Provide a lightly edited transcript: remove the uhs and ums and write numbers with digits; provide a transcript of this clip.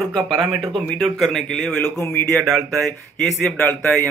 का पैरामीटर को meet out करने के लिए वे लोग को मीडिया डालता है, ACF डालता है,